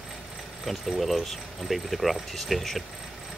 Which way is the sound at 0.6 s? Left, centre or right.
Centre.